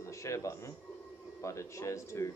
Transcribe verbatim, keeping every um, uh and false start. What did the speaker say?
A share button, but it shares to.